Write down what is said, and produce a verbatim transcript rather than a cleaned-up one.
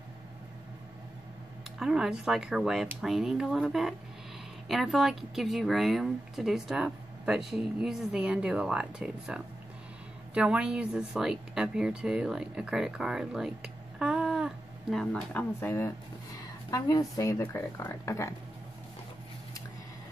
I don't know, I just like her way of planning a little bit. And I feel like it gives you room to do stuff, but she uses the undo a lot too, so. Do I want to use this like up here too, like a credit card? Like, ah, no, I'm not, I'm gonna save it. I'm gonna save the credit card. Okay.